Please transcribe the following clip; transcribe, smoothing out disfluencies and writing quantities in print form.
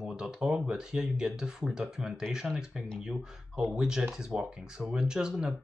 Org, but here you get the full documentation explaining you how widget is working. So we're just gonna